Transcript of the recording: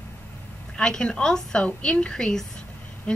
I can also increase and